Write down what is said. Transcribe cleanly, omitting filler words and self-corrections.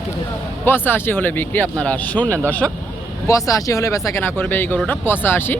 85 হলে বিক্রি। আপনারা শুনলেন দর্শক, 85 হলে বেচা কেনা করবে এই গরুটা, 85।